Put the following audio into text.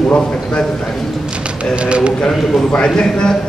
ورفع كفاءة التعليم والكلام ده كله. مع ان إحنا.